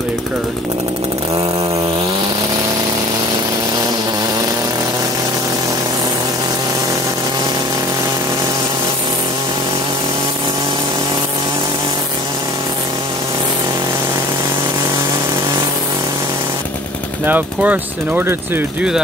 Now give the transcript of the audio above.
Occur. Now, of course, in order to do